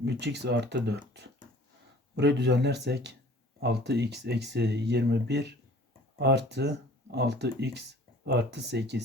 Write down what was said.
3x artı 4. Burayı düzenlersek 6x eksi 21 artı 6x artı 8.